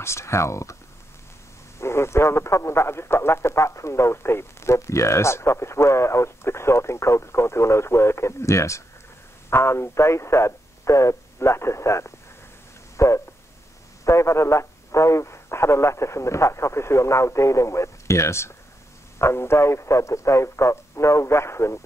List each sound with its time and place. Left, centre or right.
0.0 s speech: left
1.8 s speech: left
12.9 s a sound: left
14.0 s speech: left